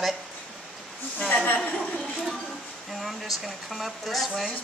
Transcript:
It. And I'm just going to come up this way.